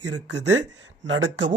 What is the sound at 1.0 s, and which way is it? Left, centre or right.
Speech, right.